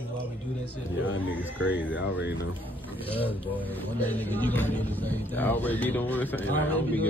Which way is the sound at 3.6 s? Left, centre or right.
Centre.